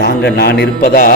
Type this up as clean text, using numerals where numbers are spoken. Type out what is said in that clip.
தாங்க நான் இருப்பதால்.